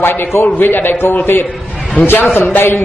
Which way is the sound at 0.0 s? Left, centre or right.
Left.